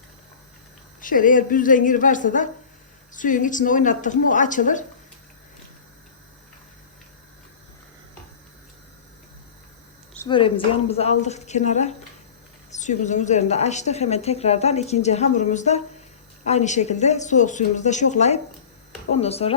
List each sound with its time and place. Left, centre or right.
1.0 s a woman's voice: left
10.2 s a woman's voice: centre